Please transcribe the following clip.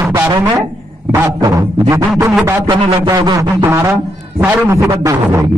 बारे में बात करो। जिस दिन तुम ये बात करने लग जाओगे उस दिन तुम्हारा सारी मुसीबत दूर हो जाएगी।